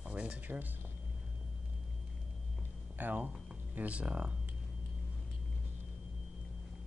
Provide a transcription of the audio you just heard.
Of integers. L is